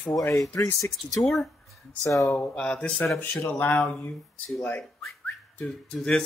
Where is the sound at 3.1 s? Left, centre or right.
Left.